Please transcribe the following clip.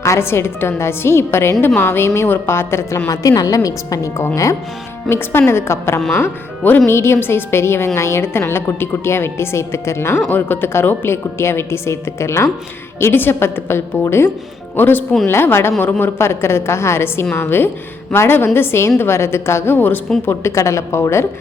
அரைச்சி எடுத்துகிட்டு வந்தாச்சு. இப்போ ரெண்டு மாவையுமே ஒரு பாத்திரத்தில் மாற்றி நல்லா மிக்ஸ் பண்ணிக்கோங்க. மிக்ஸ் பண்ணதுக்கப்புறமா ஒரு மீடியம் சைஸ் பெரிய வெங்காயம் எடுத்து நல்லா குட்டி குட்டியாக வெட்டி சேர்த்துக்கலாம். ஒரு கொத்து கருவேப்பிலையை குட்டியாக வெட்டி சேர்த்துக்கலாம். இடித்த 10 பல் பூடு, ஒரு ஸ்பூனில் வடை மொறுமொறுப்பாக இருக்கிறதுக்காக அரிசி மாவு, வடை வந்து சேர்ந்து வர்றதுக்காக ஒரு ஸ்பூன் பொட்டுக்கடலை பவுடர்.